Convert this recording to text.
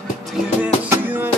Tú que hubiera sido.